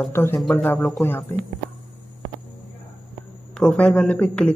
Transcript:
हूँ सिंपल सा आप लोग को यहाँ पे प्रोफाइल वाले पे क्लिक।